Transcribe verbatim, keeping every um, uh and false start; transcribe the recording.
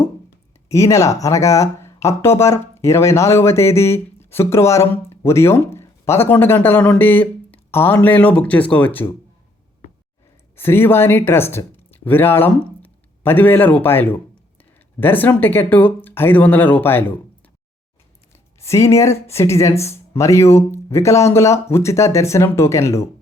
ఈ నెల అనగా అక్టోబర్ ఇరవై నాలుగవ తేదీ శుక్రవారం ఉదయం పదకొండు గంటల నుండి ఆన్లైన్లో బుక్ చేసుకోవచ్చు. శ్రీవాణి ట్రస్ట్ విరాళం పదివేల రూపాయలు, దర్శనం టికెట్టు ఐదు వందల రూపాయలు. సీనియర్ సిటిజన్స్ మరియు వికలాంగుల ఉచిత దర్శనం టోకెన్లు.